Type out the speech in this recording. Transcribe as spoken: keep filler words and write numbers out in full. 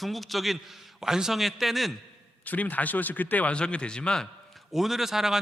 궁극적인 완성의 때는 주님 다시 오실 그때 완성이 되지만 오늘을 살아가는